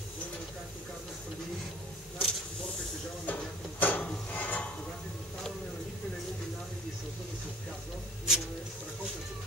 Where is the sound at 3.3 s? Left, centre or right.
Left.